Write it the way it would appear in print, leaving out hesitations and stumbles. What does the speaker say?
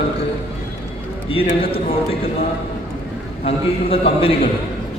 ഈ രംഗത്ത് പ്രവർത്തിക്കുന്ന അംഗീകൃത കമ്പനികൾ.